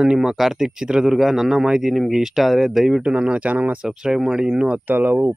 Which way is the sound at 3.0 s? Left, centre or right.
Right.